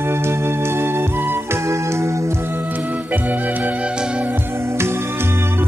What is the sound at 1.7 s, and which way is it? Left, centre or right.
Music, right.